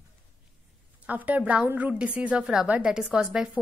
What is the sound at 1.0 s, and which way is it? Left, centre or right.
A woman's voice, right.